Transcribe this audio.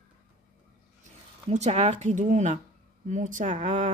متعاقدون.